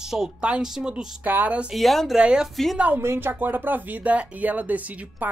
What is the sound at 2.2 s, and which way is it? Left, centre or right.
Speech, centre.